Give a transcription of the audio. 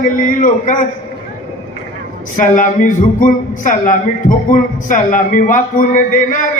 चांगली लोक, सलामी झुकून, सलामी ठोकून, सलामी वाकून देणार.